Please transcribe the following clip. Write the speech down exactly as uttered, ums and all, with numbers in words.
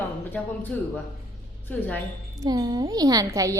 บ่เจ้าความชื่อวะชื่อใช้ เอ้ยห่านขาย.